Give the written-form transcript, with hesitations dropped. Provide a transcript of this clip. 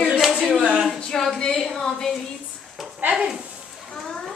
Just to Chocolate, huh, babies? Evan.